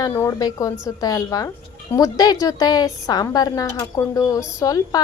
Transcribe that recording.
ನೋಡಬೇಕು ಅನ್ಸುತ್ತೆ ಅಲ್ವಾ? ಮುದ್ದೆ ಜೊತೆ ಸಾಂಬಾರನ್ನ ಹಾಕೊಂಡು ಸ್ವಲ್ಪ.